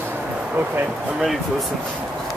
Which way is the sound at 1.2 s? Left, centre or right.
Centre.